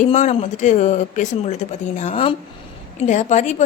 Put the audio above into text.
பரிமாணம் வந்துட்டு பேசும் பொழுது பார்த்திங்கன்னா, இந்த.